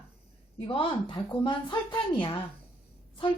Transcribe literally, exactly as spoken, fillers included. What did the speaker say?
이건 달콤한 설탕이야.